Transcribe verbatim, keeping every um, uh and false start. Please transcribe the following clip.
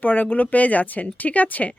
প্রোডাক্টগুলো পেয়ে যাচ্ছেন, ঠিক আছে?